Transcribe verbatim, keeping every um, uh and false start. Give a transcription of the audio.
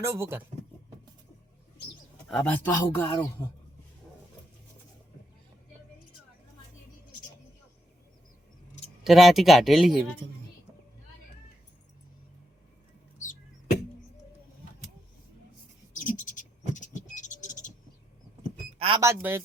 ઊભું કર. આ બાદ પાહુ ગારો. તે રાતી કાઢેલી એવી તમે. આ બાદ ભાઈ.